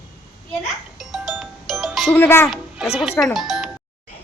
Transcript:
ಸುಮ್ಮನೆ ಬಾ, ಕೆಲಸ ಕೊಡ್ಸ್ಕೊಂಡು.